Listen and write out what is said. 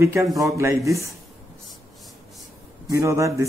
We can draw like this. We know that this